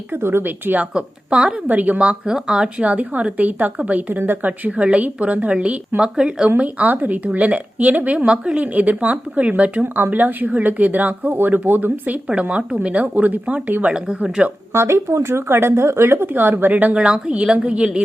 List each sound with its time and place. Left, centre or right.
0.2 s a woman's voice: right
0.4 s speech: right
0.8 s a woman's voice: right
1.6 s speech: right
2.0 s a woman's voice: right
2.8 s speech: right
6.1 s speech: centre
6.6 s speech: right
9.8 s a woman's voice: right
10.1 s speech: right
12.3 s speech: right
14.7 s a woman's voice: right
16.3 s a woman's voice: right
16.9 s a woman's voice: right